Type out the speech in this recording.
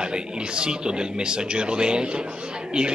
Il sito del Messaggero Veneto, il